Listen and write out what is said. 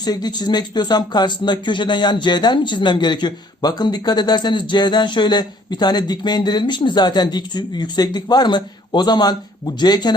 Yüksekliği çizmek istiyorsam karşısındaki köşeden yani C'den mi çizmem gerekiyor? Bakın dikkat ederseniz C'den şöyle bir tane dikme indirilmiş mi zaten, dik yükseklik var mı? O zaman bu C